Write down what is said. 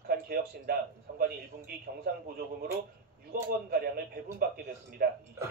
개혁신당 선관위 1분기 경상보조금으로 6억 원가량을 배분받게 됐습니다.